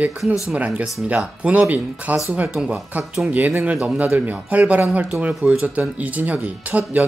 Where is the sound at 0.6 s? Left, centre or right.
Right.